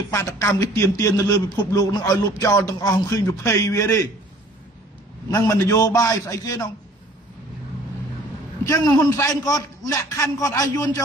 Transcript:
បាតកម្មគេទៀមទាននៅលើពិភពលោកនឹងឲ្យលុបចោលទាំងអស់ឃើញវិភ័យវាទេហ្នឹងមិននយោបាយស្អីគេនោះអញ្ចឹងហ៊ុនសែនគាត់លក្ខខណ្ឌគាត់ឲ្យយួន។